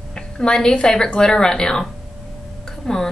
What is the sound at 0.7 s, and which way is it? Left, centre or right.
A woman's voice, left.